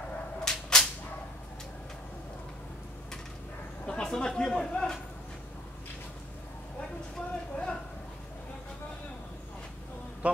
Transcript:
Tá passando aqui, mano. É que eu te falei, qual é?